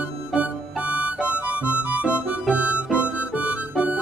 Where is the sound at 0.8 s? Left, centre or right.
Right.